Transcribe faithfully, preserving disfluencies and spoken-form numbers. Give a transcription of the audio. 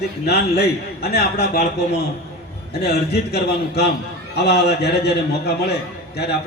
જ્ઞાન લઈ અને આપણા બાળકોમાં અને અર્જિત કરવાનું કામ આવા આવા જ્યારે જ્યારે મોકા મળે ત્યારે.